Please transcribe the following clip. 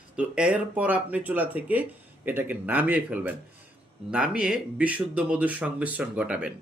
তো এরপর আপনি চুলা থেকে এটাকে নামিয়ে ফেলবেন। নামিয়ে বিশুদ্ধ মধুর সংমিশ্রণ ঘটাবেন।